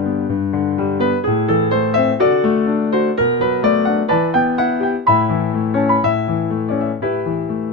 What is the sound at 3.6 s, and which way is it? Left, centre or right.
Music, centre.